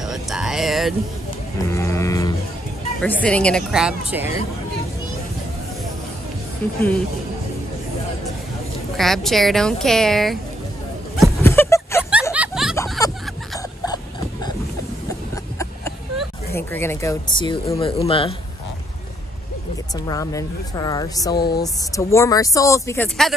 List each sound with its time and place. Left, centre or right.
0.0 s music: centre
1.7 s a woman's voice: centre
6.6 s speech: centre
8.9 s a woman's voice: centre
11.1 s a sound: centre
12.1 s snicker: centre
12.7 s vehicle: centre
16.2 s speech: centre
20.1 s speech: centre